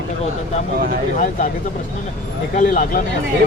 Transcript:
होता, त्यामुळे कुठेतरी हा जागेचा प्रश्न निकाली लागला नाही.